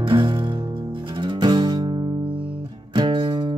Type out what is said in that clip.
(no speech)